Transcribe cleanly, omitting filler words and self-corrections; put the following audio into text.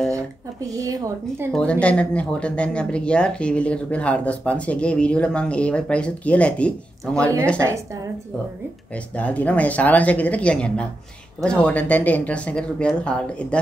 අපි ගියේ Horton තැන්න. Horton තැන්නටනේ. Horton තැන්නේ අපිට ගියා ත්‍රී වීල් එකට රුපියල් 4500 ගියා. වීඩියෝ වල මං ඒවයි ප්‍රයිස් උත් කියලා ඇති. මං ඔයාලට මේක ප්‍රයිස් දාලා තියෙනවානේ. ප්‍රයිස් දාලා තියෙනවා. මම සාරාංශයක් විදිහට කියන් යන්නම්. ඊට පස්සේ හෝටන් තැන්නට එන්ට්‍රන්ස් එකට රුපියල්.